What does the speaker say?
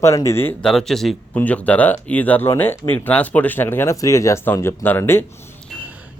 రూపాయలండి ఇది ధర వచ్చేసి పుంజు ధర. ఈ ధరలోనే మీకు ట్రాన్స్పోర్టేషన్ ఎక్కడికైనా ఫ్రీగా చేస్తామని చెప్తున్నారండి.